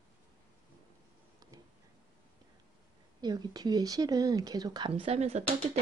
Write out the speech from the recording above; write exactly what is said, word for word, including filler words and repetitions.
여기 뒤에 실은 계속 감싸면서 떴기 때문에.